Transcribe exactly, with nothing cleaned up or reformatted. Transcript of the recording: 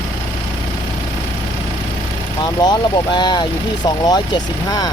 ความร้อนระบบแอร์อยู่ที่ สองร้อยเจ็ดสิบห้า